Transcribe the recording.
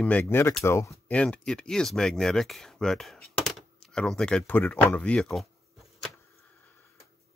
Magnetic though, and it is magnetic, but I don't think I'd put it on a vehicle.